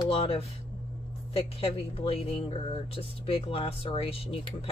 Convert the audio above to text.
A lot of thick, heavy bleeding or just big laceration, you can